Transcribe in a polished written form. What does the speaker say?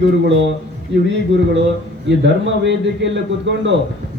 ಗುರುಗಳು, ಇವ್ರು ಈ ಗುರುಗಳು, ಈ ಧರ್ಮ ವೇದಿಕೆಯಲ್ಲಿ ಕೂತ್ಕೊಂಡು.